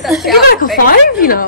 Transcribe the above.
I give it like a 5, you know.